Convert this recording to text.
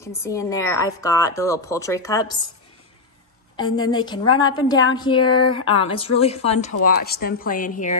You can see in there, I've got the little poultry cups, and then they can run up and down here. It's really fun to watch them play in here.